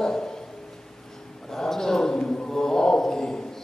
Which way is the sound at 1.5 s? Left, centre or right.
Centre.